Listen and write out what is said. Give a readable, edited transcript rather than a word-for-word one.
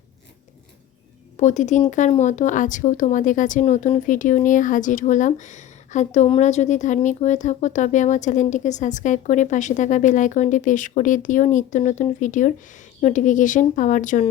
প্রতিদিনকার মতো আজকেও তোমাদের কাছে নতুন ভিডিও নিয়ে হাজির হলাম। আর তোমরা যদি ধার্মিক হয়ে থাকো তবে আমার চ্যানেলটিকে সাবস্ক্রাইব করে পাশে থাকা বেল আইকনটি প্রেস করিয়ে দিও নিত্য নতুন ভিডিওর নোটিফিকেশান পাওয়ার জন্য।